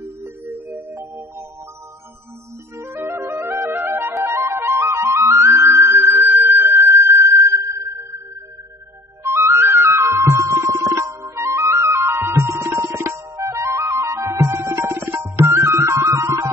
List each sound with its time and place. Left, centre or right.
0.2 s music: right
2.8 s music: right
4.2 s flute: right
9.2 s music: right
11.4 s flute: right